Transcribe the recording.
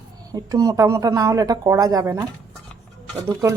একটু মোটা মোটা না হলে এটা করা যাবে না। তো দুটো।